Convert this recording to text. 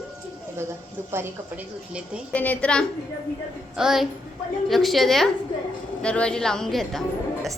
हे बघा, दुपारी कपडे धुतले ते. ते नेत्रा, अय, लक्ष द्या, दरवाजे लावून घेता.